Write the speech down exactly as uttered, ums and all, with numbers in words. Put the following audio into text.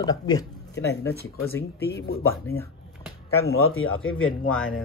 Đặc biệt cái này thì nó chỉ có dính tí bụi bẩn thôi nha. Căng nó thì ở cái viền ngoài này.